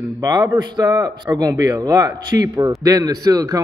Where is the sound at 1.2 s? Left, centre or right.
Right.